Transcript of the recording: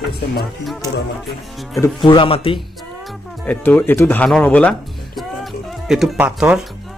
এইটো পোৰা মাটি, এইটো ধানৰ হ'বলা, এইটো পাতৰ।